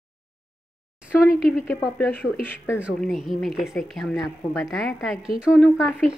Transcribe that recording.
Sony TV के popular show इश्क पर जोर नहीं में जैसे कि हमने आपको बताया था कि सोनू काफी।